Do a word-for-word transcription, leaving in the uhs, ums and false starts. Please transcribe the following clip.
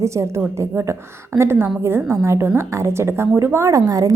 ചേർത്ത് കൊടുത്തേക്ക് കേട്ടോ. എന്നിട്ട് നമുക്കിത് നന്നായിട്ടൊന്ന് അരച്ചെടുക്കാം. ഒരുപാട് അങ്ങ് അരഞ്ഞ്.